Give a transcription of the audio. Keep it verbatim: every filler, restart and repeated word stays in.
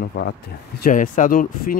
Fatte. Cioè è stato finito.